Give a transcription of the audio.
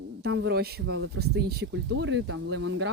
Там вирощували просто інші культури, там лемонграс.